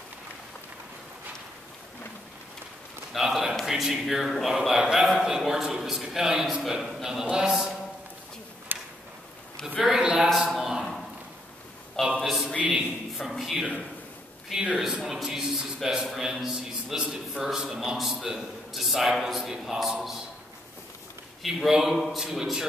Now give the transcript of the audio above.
Not that I'm preaching here autobiographically or to Episcopalians, but nonetheless, the very last line of this reading from Peter. Peter is one of Jesus' best friends. He's listed first amongst the disciples, the apostles. He wrote to a church.